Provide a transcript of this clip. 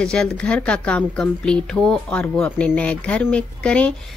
जल्द घर का काम कंप्लीट हो और वो अपने नए घर में करें।